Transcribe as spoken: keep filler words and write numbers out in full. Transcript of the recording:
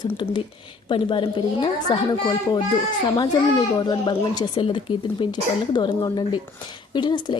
ఉంటుంది. పని భారం పెరిగినా సహనం కోల్పోవద్దు. సమాజంలో మీ గౌరవాన్ని భంగం చేసే లేదా కీర్తిని పెంచే పనులకు దూరంగా ఉండండి. వీడియో నచ్చితే.